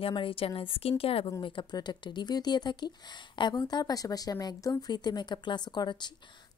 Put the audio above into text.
আমার এই channel skin care এবং মেকআপ প্রোডাক্টের রিভিউ দিয়ে থাকি এবং তার পাশাপাশি আমি একদম ফ্রিতে মেকআপ ক্লাসও করাচ্ছি।